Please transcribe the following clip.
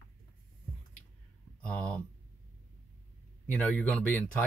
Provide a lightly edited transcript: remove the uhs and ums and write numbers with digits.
You know, you're going to be in tight.